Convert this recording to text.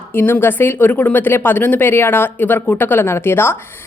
ഇന്നും ഗസയിൽ ഒരു കുടുംബത്തിലെ 11 പേരെയാണ് ഇവർ കൂട്ടക്കൊല നടത്തിയത്.